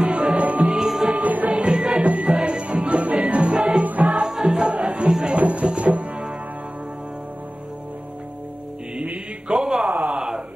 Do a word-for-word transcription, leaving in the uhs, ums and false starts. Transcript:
Niżej, niżej, niżej, niżej, niżej, niżej, skaczę coraz niżej. I komar!